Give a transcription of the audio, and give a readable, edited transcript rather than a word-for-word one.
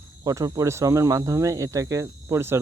কঠোর পরিশ্রমের মাধ্যমে এটাকে পরিচর্যা।